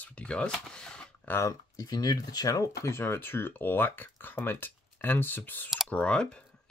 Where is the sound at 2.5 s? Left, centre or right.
Left.